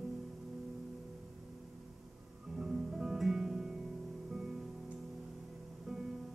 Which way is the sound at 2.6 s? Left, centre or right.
Centre.